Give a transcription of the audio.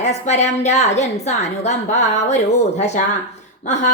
പരസ്പരം രാജൻ സാനുകമ്പാവരൂധശ.